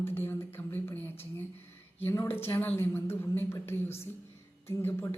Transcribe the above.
டே வந்து கம்ப்ளீட் பண்ணியாச்சுங்க. என்னோடய channel name வந்து உன்னை பற்றி யோசி, திங்க போட்டு.